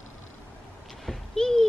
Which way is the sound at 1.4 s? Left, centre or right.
Centre.